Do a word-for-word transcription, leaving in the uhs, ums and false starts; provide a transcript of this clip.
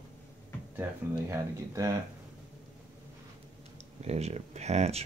Definitely had to get that. There's your patch.